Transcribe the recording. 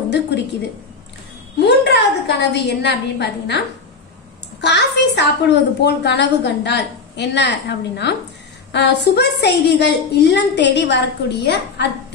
வந்து குறிக்குது. மூன்றாவது கனவு என்ன அப்படின்னு பாத்தீங்கன்னா, காஃபி சாப்பிடுவது போல் கனவு கண்டால் என்ன அப்படின்னா, சுப செய்திகள் இல்லம் தேடி வரக்கூடிய.